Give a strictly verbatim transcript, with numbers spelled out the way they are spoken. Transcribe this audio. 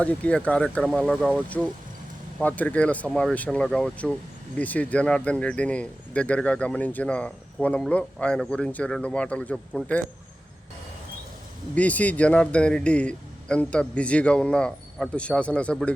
రాజకీయ కార్యక్రమాల్లో కావచ్చు, పాత్రికేయుల సమావేశంలో కావచ్చు, బీసీ జనార్దన్ రెడ్డిని దగ్గరగా గమనించిన కోణంలో ఆయన గురించి రెండు మాటలు చెప్పుకుంటే, బీసీ జనార్దన్ రెడ్డి ఎంత బిజీగా ఉన్నా అటు శాసనసభ్యుడి.